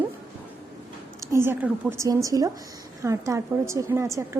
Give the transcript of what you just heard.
এই যে একটা রূপোর চেন ছিল। আর তারপর হচ্ছে এখানে আছে একটা।